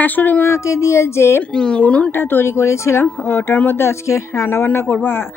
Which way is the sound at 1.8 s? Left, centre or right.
Left.